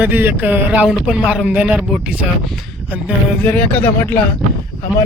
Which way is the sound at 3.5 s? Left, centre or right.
Left.